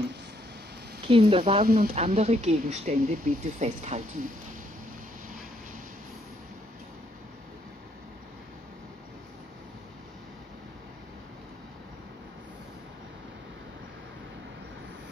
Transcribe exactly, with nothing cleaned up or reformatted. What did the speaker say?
Kinderwagen und andere Gegenstände bitte festhalten.